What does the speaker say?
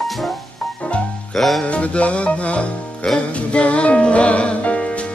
Когда она, когда она.